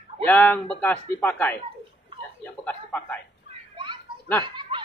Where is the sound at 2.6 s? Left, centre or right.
Centre.